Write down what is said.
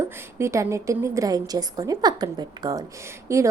వీటన్నిటిని గ్రైండ్ చేసుకొని పక్కన పెట్టుకోవాలి. ఈ